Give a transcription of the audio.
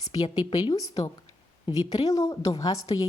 З п'яти пелюсток вітрило довгасто.